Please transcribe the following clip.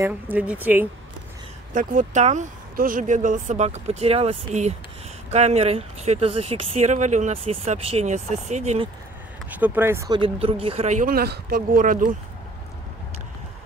Для детей. Так вот там тоже бегала собака, потерялась, и камеры все это зафиксировали. У нас есть сообщение с соседями, что происходит в других районах по городу.